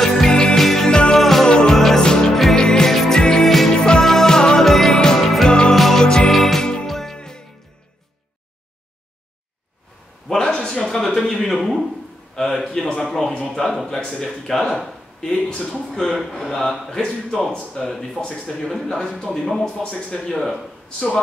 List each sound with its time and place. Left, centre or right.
0.0 s music: centre
1.5 s music: centre
3.4 s music: centre
5.5 s music: centre
10.2 s a sound: centre
12.4 s speech: centre
14.0 s speech: centre
15.5 s speech: centre
15.9 s speech: centre
18.2 s speech: centre
19.6 s speech: centre